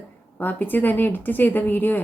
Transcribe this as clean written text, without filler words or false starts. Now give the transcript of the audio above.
വാപ്പിച്ചി തന്നെ എഡിറ്റ് ചെയ്ത വീഡിയോ.